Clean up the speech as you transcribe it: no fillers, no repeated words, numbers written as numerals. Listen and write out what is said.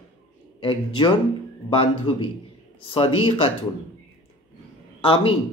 একজন বান্ধবী, সাদিকাতুন। আমি।